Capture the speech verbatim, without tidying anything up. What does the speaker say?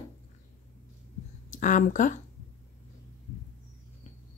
आम का।